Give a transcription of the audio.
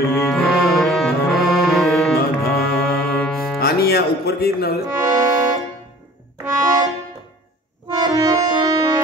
આની આ ઉપર કઈ રીતના?